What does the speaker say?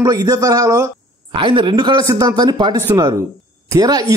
ఇదే తరహాలో ఆయన రెండు కళ్ల సిద్ధాంతాన్ని పాటిస్తున్నారు. తీరా ఈ